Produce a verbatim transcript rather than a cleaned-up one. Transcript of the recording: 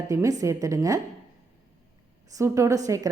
எல்லாத்தையுமே சேர்த்துடுங்க. சூட்டோடு சேர்க்குற.